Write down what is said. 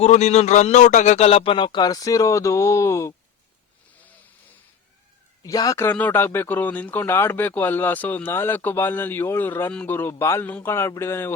ಗುರು, ನೀನು run out ಆಗಕ್ಕಲ್ಲಪ್ಪ ನಾವು ಕರ್ಸಿರೋದು. ಯಾಕೆ ರನ್ಔಟ್ ಆಗ್ಬೇಕು ಗುರು? ನಿಂತ್ಕೊಂಡು ಆಡ್ಬೇಕು ಅಲ್ವಾ? ಸೊ 4 ಬಾಲ್ನಲ್ಲಿ 7 ರನ್ ಗುರು. ಬಾಲ್ ನುಂಗ್ಕೊಂಡು ಆಡ್ಬಿಟ್ಟಿದ್ದಾನೆ.